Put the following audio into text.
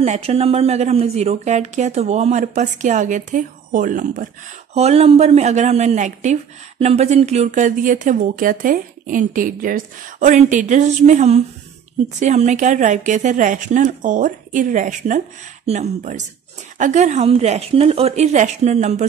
Natural number में अगर हमने जीरो को ऐड किया तो वो हमारे पास क्या आ गए थे? Whole number. Whole number में अगर हमने negative numbers include कर दिए थे वो क्या थे? इंटीजर्स। और इंटीजर्स में हमने क्या ड्राइव किए थे? रैशनल और इरेशनल नंबर्स। अगर हम रैशनल और इरेशनल नंबर्स